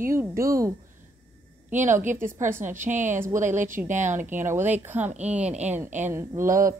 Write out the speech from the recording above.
You do, you know, give this person a chance, will they let you down again, or will they come in and love